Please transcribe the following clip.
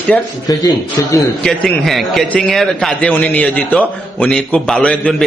কেচিং, হ্যাঁ, কেচিং এর কাজে উনি নিয়োজিত। উনি খুব ভালো একজন।